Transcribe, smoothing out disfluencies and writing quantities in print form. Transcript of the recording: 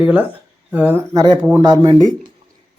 ചെടികൾ നിറയെ പൂവുണ്ടാകാൻ വേണ്ടി.